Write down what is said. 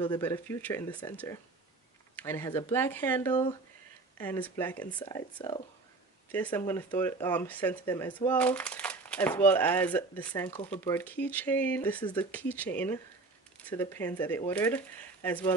Build a Better Future in the center. And it has a black handle and it's black inside. So this I'm going to throw send to them as well, as well as the Sankofa bird keychain. This is the keychain to the pins that they ordered, as well.